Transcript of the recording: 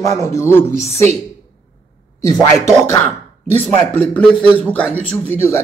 Man on the road will say, if I talk am, this my play play Facebook and YouTube videos I.